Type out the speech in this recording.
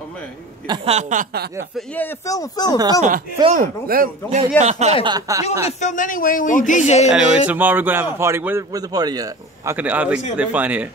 Oh man. Yeah, film. Yes. You gonna get filmed anyway when you DJ. Anyway, tomorrow we're gonna have a party. Where the party at? How can they find here?